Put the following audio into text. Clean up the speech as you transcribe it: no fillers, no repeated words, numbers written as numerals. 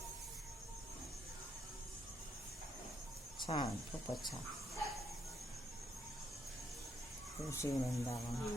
छान, खूपच छान. तुळशी वृंदावन.